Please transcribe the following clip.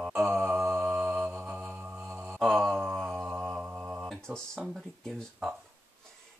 Until somebody gives up.